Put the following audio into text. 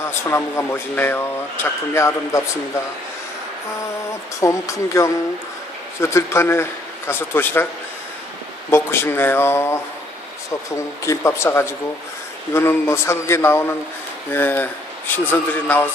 소나무가 멋있네요. 작품이 아름답습니다. 봄 풍경, 저 들판에 가서 도시락 먹고 싶네요. 소풍 김밥 싸가지고, 이거는 뭐 사극에 나오는 신선들이 나와서.